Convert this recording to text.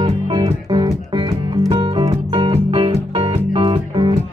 (no speech)